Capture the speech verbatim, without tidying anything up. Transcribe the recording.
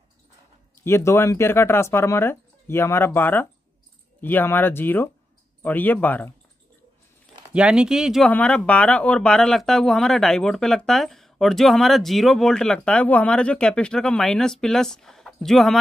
ये दो एम्पियर का ट्रांसफार्मर है, ये हमारा बारह, ये हमारा जीरो और ये बारह। यानी कि जो हमारा बारह और बारह लगता है वो हमारा डाई बोर्ड पे लगता है, और जो हमारा जीरो वोल्ट लगता है वो हमारा जो कैपेसिटर का माइनस प्लस जो हमारा।